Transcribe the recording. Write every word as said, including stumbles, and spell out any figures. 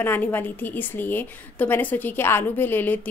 बनाने वाली थी, इसलिए तो मैंने सोची कि आलू भी ले लेती।